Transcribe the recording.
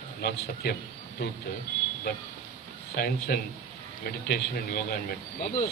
Not Satyam, truth, but science and meditation and yoga and meditation.